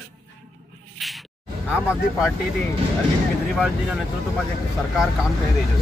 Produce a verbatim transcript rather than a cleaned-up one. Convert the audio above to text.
આમ આદમી પાર્ટીની અરવિંદ કેજરીવાલજીના નેતૃત્વમાં જે સરકાર કામ કરી રહી છે.